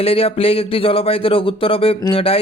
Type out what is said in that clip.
Malaria, plague একটি জলবাহিত রোগ। উত্তর হবে।